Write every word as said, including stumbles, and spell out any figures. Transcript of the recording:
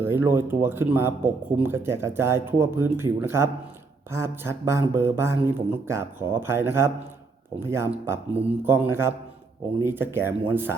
ยโรยตัวขึ้นมาปกคลุมกระแจกกระจายทั่วพื้นผิวนะครับ ภาพชัดบ้างเบลอบ้างนี่ผมต้องกราบขออภัยนะครับ ผมพยายามปรับมุมกล้องนะครับ องค์นี้จะแก่มวลสาร